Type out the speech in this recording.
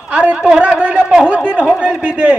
अरे तोहरा गइले बहुत दिन हो गइल विदेश।